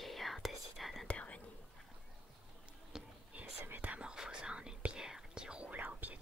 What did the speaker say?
Vieillard décida d'intervenir. Il se métamorphosa en une pierre qui roula au pied.